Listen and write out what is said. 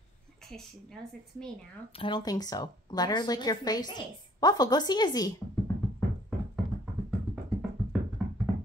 Okay, she knows it's me now. I don't think so. Let her lick your face. Waffle, go see Izzy.